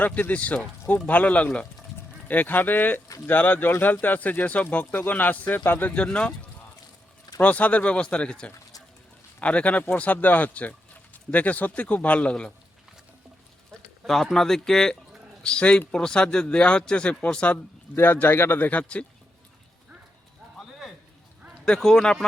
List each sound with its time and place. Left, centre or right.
0.0 s speech: centre
7.3 s speech: centre
14.1 s speech: centre
17.9 s speech: left
20.6 s a sound: centre
21.6 s speech: centre